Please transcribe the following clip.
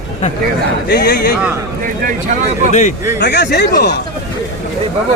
Prakash.